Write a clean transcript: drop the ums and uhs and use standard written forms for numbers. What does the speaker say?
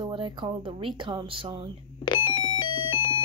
What I call the Recom song.